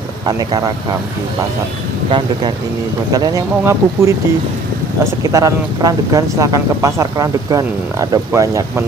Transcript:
Aneka ragam di pasar Krandegan ini. Buat kalian yang mau ngabuburit di sekitaran Krandegan, silahkan ke pasar Krandegan. Ada banyak menu.